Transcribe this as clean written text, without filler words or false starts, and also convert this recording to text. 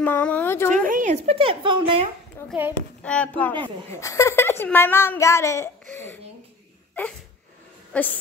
Mama, don't. Two hands. Put that phone down. Okay. Pause. My mom got it. Let's.